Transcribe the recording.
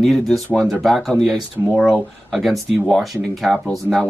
Needed this one. They're back on the ice tomorrow against the Washington Capitals, and that